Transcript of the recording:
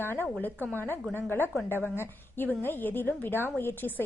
ஒழுக்கமான குணங்களை கொண்டவங்க. இவங்க எதிலும் விடாமுயற்சி.